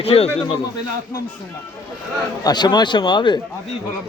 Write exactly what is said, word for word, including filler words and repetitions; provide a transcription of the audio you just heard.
Çekiyoruz Yılmaz'ım. Beni atmamışsın bak. Aşama aşama abi. Abi.